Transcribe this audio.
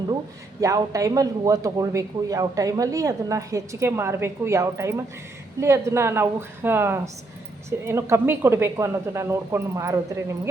ಯಾವ ಟೈಮಲ್ಲಿ ಹೂವು ತೊಗೊಳ್ಬೇಕು, ಯಾವ ಟೈಮಲ್ಲಿ ಅದನ್ನು ಹೆಚ್ಚಿಗೆ ಮಾರಬೇಕು, ಯಾವ ಟೈಮಲ್ಲಿ ಅದನ್ನು ನಾವು ಏನು ಕಮ್ಮಿ ಕೊಡಬೇಕು ಅನ್ನೋದನ್ನು ನೋಡ್ಕೊಂಡು ಮಾರಿದ್ರೆ ನಿಮಗೆ.